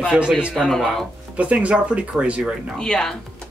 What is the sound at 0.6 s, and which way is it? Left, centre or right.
Speech, centre.